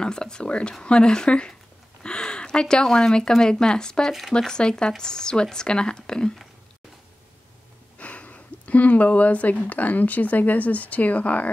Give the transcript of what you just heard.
Know if that's the word. Whatever. I don't want to make a big mess, but looks like that's what's gonna happen. Lola's like done. She's like, this is too hard.